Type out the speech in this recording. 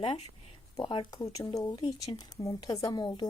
Bu arka ucunda olduğu için muntazam olduğu.